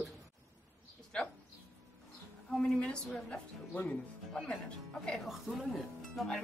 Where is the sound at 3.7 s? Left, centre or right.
Left.